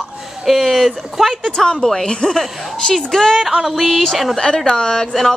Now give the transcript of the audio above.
Is quite the tomboy. She's good on a leash and with other dogs and all.